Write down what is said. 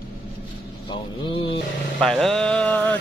Tau pais lawm.